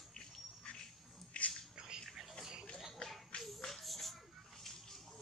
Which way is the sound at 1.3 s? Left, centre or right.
Left.